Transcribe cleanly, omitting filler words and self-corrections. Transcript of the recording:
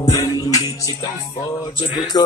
Bitch, it gon' fuck. Just because.